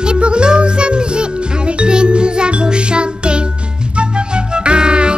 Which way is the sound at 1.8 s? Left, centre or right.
Right.